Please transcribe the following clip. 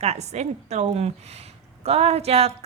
กะเส้นตรง ก็จะ